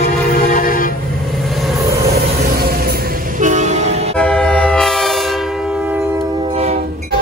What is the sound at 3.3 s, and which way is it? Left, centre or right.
Train, right.